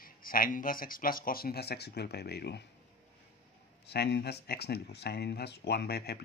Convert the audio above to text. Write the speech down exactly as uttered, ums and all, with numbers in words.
Sine inverse x plus cos inverse x equal pi by two. Sine inverse x নিলিখোঁ, sine inverse one by five.